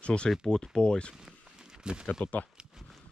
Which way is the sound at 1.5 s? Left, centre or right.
Centre.